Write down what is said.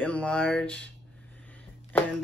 And large. And